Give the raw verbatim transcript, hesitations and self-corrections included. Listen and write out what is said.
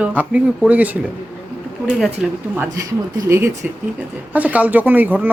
আপনি কি পড়ে গেছিলেন? একটু পড়ে গেছিলাম, একটু মাঝে মধ্যে লেগেছে, ঠিক আছে। আচ্ছা, কাল যখন এই ঘটনা।